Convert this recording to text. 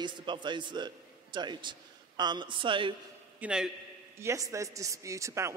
Above those that don't. So, you know, yes, there's dispute about